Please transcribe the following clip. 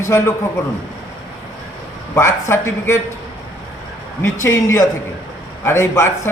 বিষয় লক্ষ্য করুন, বার্থ সার্টিফিকেট নিচ্ছে ইন্ডিয়া থেকে, আর এই বার্থ।